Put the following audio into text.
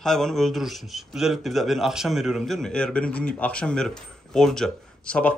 Hayvanı öldürürsünüz. Özellikle bir de ben akşam veriyorum diyorum ya. Eğer benim dinleyip akşam verip bolca sabah